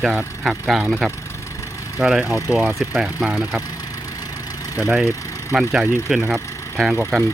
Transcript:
จะหักกลางนะครับ ก็เลยเอาตัว 18 มานะครับ จะได้มั่นใจยิ่งขึ้นนะครับ แพงกว่ากัน